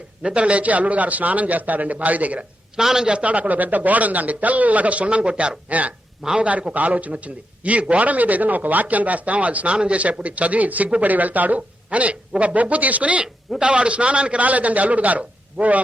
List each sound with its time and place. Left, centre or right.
0.2 s a man's voice: right
2.7 s a man's voice: centre
3.1 s a man's voice: right